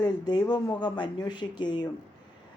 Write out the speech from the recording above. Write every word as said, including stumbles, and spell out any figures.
ദൈവമുഖം അന്വേഷിക്കുകയും.